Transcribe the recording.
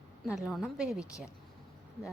നല്ലോണം വേവിക്കുക.